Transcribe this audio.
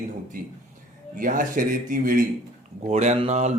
नव्हती. या शर्यतीवेळी घोड्यांना.